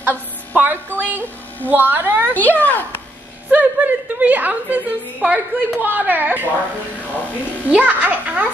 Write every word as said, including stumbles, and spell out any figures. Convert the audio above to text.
Of sparkling water. Yeah! So I put in three ounces of sparkling water. Sparkling coffee? Yeah, I asked.